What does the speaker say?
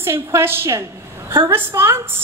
Same question. Her response?